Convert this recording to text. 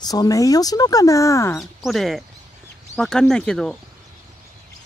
ソメイヨシノかなこれ。わかんないけど。